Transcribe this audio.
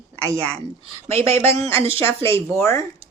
Ayan. May iba-ibang ano siya, flavor.